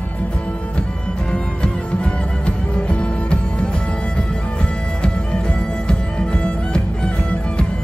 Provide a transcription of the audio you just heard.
(no speech)